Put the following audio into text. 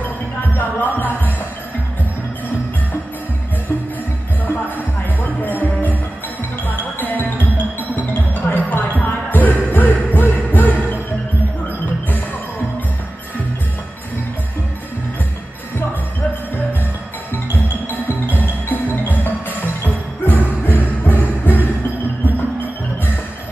มีการหยอกล้อกัน สะบัดไข่มดแดงสะบัดมดแดง ใส่ฝ่ายชายนะ